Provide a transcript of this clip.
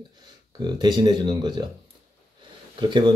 대신해 주는 거죠. 그렇게 보면.